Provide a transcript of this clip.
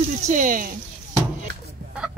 좋지.